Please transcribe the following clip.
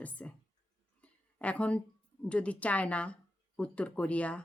এখন যদি চায়না, উত্তর কোরিয়া।